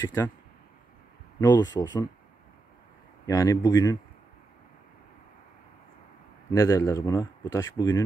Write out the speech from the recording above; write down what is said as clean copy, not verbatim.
Gerçekten ne olursa olsun yani bugünün, ne derler buna? Bu taş bugünün.